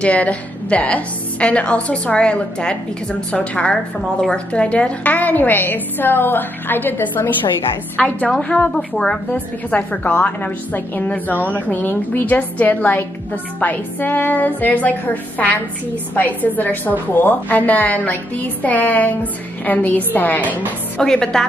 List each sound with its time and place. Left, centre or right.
0.0 s a woman's voice: centre
8.0 s a woman's voice: centre
21.0 s a woman's voice: centre